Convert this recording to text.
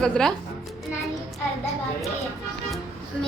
गजरा? नाही, अर्धा बाकी आहे.